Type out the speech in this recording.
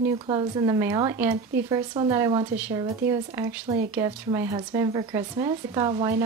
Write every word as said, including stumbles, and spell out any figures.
New clothes in the mail, and the first one that I want to share with you is actually a gift from my husband for Christmas. I thought, why not?